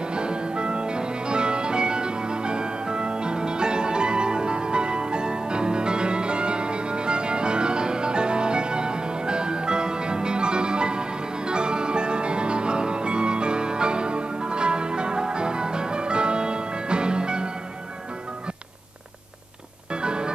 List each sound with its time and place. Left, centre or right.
0.1 s music: right
19.9 s music: right